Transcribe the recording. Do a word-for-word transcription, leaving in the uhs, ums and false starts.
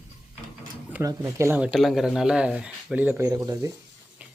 புறாக்கு ரெக்கையெல்லாம் வெட்டலைங்கிறதுனால வெளியில் போயிடக்கூடாது.